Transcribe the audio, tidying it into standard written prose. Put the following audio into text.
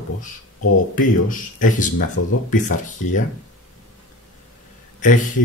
Ο οποίος έχεις μέθοδο, πειθαρχία, έχει.